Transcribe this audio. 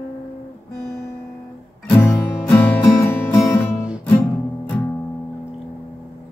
(no speech)